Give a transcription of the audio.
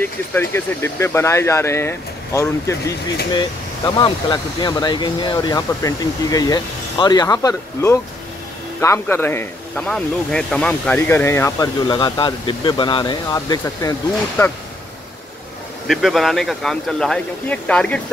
किस तरीके से डिब्बे बनाए जा रहे हैं और उनके बीच बीच में तमाम कलाकृतियां बनाई गई हैं और यहाँ पर पेंटिंग की गई है और यहाँ पर लोग काम कर रहे हैं। तमाम लोग हैं, तमाम कारीगर हैं यहाँ पर जो लगातार डिब्बे बना रहे हैं। आप देख सकते हैं दूर तक डिब्बे बनाने का काम चल रहा है, क्योंकि एक टारगेट।